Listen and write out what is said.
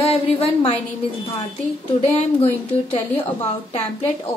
Hello everyone, my name is Bharti. Today I am going to tell you about template.